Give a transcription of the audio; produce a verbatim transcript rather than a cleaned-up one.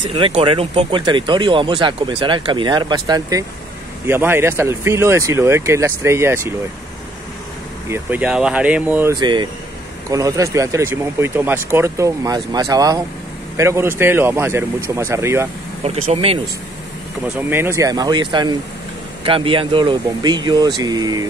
Recorrer un poco el territorio, vamos a comenzar a caminar bastante y vamos a ir hasta el filo de Siloé, que es la estrella de Siloé. Y después ya bajaremos. Eh, con los otros estudiantes lo hicimos un poquito más corto, más, más abajo, pero con ustedes lo vamos a hacer mucho más arriba, porque son menos. Como son menos y además hoy están cambiando los bombillos y